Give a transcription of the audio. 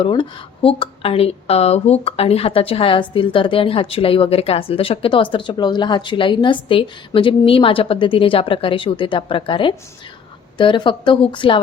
करून हुक आणि हाताचे हाय असतील तर ते आणि हातशिलाई वगैरे काय असेल तर शक्यतो अस्तरच्या ब्लाऊजला हातशिलाई नसते, म्हणजे मी माझ्या पद्धतीने ज्या प्रकारे शिवते त्या प्रकारे. तर फक्त हुक्स.